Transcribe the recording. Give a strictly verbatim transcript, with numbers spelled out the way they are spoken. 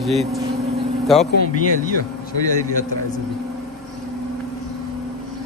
Jeito. Tem uma combinha ali, ó. Deixa eu ir ali atrás ali.